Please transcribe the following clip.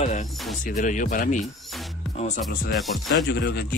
Considero yo para mí. Vamos a proceder a cortar. Yo creo que aquí